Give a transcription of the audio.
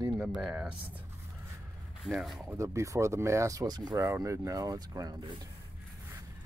The mast now. Before the mast wasn't grounded, now it's grounded.